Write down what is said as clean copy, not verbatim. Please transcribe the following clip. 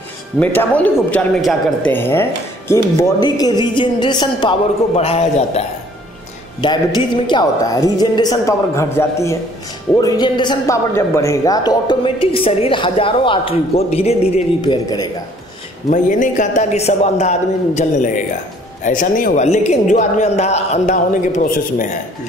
Metabolic उपचार में क्या करते हैं कि बॉडी के रीजनरेशन पावर को बढ़ाया जाता है। डायबिटीज में क्या होता है, रीजनरेशन पावर घट जाती है। वो रीजनरेशन पावर जब बढ़ेगा तो ऑटोमेटिक शरीर हजारों आर्टरी को धीरे धीरे रिपेयर करेगा। मैं ये नहीं कहता कि सब अंधा आदमी चलने लगेगा, ऐसा नहीं होगा, लेकिन जो आदमी अंधा होने के प्रोसेस में है।